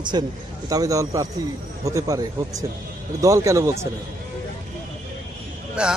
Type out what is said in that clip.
বলছেন তাবিথ আউয়াল প্রার্থী হতে পারে, হচ্ছেন, দল কেন বলছে না? না।